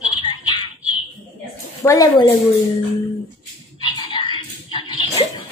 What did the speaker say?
Boleh, boleh, boleh.